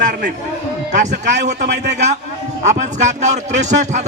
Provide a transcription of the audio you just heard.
नाही. कसं काय होतं माहित आहे का? आपण कागदावर 63,000.